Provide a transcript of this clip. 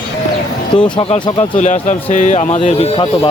তো সকাল সকাল চলে আসলাম সেই আমাদের বিখ্যাত।